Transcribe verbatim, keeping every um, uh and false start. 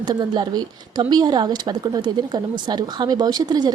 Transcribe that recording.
పంతొమ్మిది వందల అరవై తొంభై ఆరు ఆగస్టు పదకొండవ తేదీన కన్నుమూశారు. ఆమె భవిష్యత్తులో.